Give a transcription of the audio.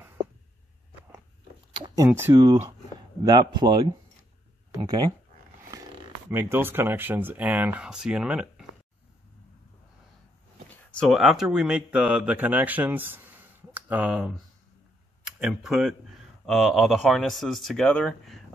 Into that plug, okay? Make those connections, and I'll see you in a minute. So after we make the connections and put all the harnesses together,